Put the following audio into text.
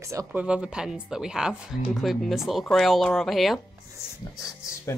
Mix it up with other pens that we have, including this little Crayola over here. Let's spin.